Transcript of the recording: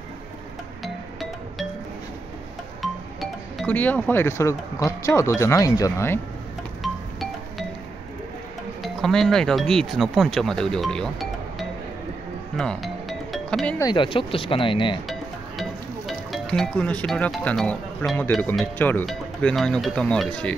クリアファイル、それガッチャードじゃないんじゃない？仮面ライダーギーツのポンチョまで売りおるよ。なあ。仮面ライダーちょっとしかないね。天空の城ラピュタのプラモデルがめっちゃある。紅の豚もあるし。